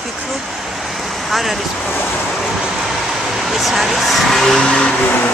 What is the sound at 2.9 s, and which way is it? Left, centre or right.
Vehicle, centre.